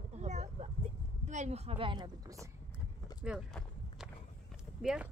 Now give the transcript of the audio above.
دوال می‌خواه اینا بدوزه. بیا. بیا.